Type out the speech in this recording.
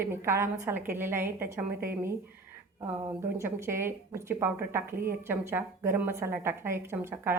मी काळा मसाला केलेला आहे, त्याच्यामध्ये मी 2 चमचे मिरची पावडर टाकली, 1 चमचा गरम मसाला टाकला, 1 चमचा काळा.